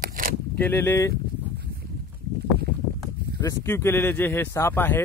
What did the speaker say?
केलेले, रेस्क्यू केलेले जे हे साप आहे.